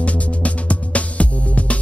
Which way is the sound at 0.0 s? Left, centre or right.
Left.